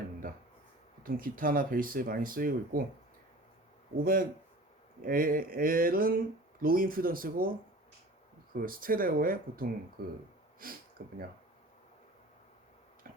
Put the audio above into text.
입니다. 보통 기타나 베이스에 많이 쓰이고 있고 500L은 low impedance고 그 스테레오에 보통 그 뭐냐.